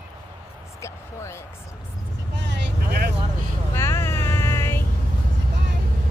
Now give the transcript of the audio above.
It's got four exits. Bye. Bye.